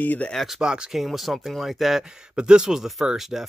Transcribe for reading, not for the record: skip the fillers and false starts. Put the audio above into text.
The Xbox came with something like that, but this was the first, definitely.